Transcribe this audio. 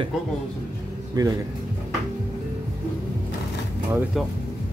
Coco dulce de leche. Miren que. A ver esto.